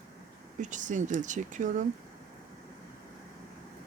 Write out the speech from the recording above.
3 zincir çekiyorum.